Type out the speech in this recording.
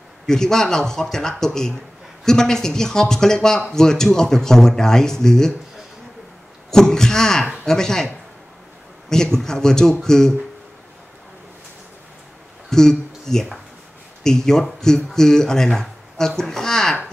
อยู่ที่ว่าเราพร้อมจะรักตัวเอง คือมันเป็นสิ่งที่ฮอบส์เขาเรียกว่า virtue of the cowardice หรือ คุณค่า เออไม่ใช่ ไม่ใช่คุณค่า virtue คือเกียรติยศคืออะไรล่ะเออคุณค่า